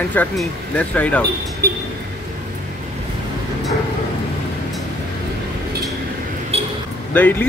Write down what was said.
And chutney. Let's try it out. The idli